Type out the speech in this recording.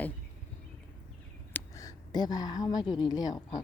แต่ว่าเฮามาอยู่นี่แล้วข้อย